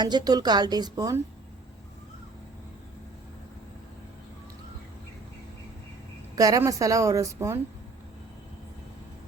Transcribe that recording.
மஞ்சத்தூள் 1/4 teaspoon, garam masala 1 spoon.